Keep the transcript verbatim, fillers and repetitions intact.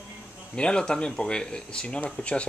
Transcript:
Míralo también, porque eh, si no lo escuchás.